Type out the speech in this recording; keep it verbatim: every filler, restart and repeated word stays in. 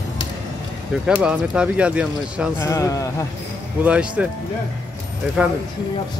Yok abi, Ahmet abi geldi yanıma. Şanssızlık Ha, bulaştı. Efendim. Şunu yapsın.